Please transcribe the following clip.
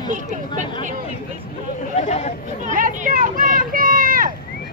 Let's go, Wildcats!